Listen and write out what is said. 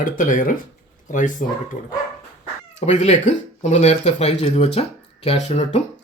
അടുത്ത layer rice നമുക്ക് ഇട്ട് കൊടുക്കാം. അപ്പോൾ ഇതിലേക്ക് നമ്മൾ നേരത്തെ ഫ്രൈ ചെയ്ത് വെച്ച കാഷ്യൂനട്ടും